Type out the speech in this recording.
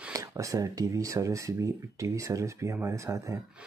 और sir TV service भी हमारे साथ है।